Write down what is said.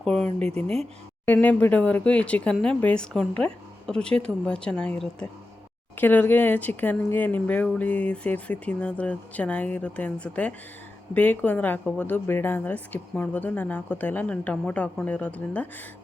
ಹಾಕ್ಕೊಂಡಿದ್ದೀನಿ. ಎಣ್ಣೆ ಬಿಡೋವರೆಗೂ ಈ ಚಿಕನ್ನ ಬೇಯಿಸ್ಕೊಂಡ್ರೆ ರುಚಿ ತುಂಬ ಚೆನ್ನಾಗಿರುತ್ತೆ. ಕೆಲವ್ರಿಗೆ ಚಿಕನ್ಗೆ ನಿಂಬೆ ಹುಳಿ ಸೇರಿಸಿ ತಿನ್ನೋದ್ರೆ ಚೆನ್ನಾಗಿರುತ್ತೆ ಅನಿಸುತ್ತೆ. ಬೇಕು ಅಂದರೆ ಹಾಕೋಬೋದು, ಬೇಡ ಅಂದರೆ ಸ್ಕಿಪ್ ಮಾಡ್ಬೋದು. ನಾನು ಹಾಕೋತಾ ಇಲ್ಲ, ನಾನು ಟೊಮೊಟೊ ಹಾಕ್ಕೊಂಡಿರೋದ್ರಿಂದ.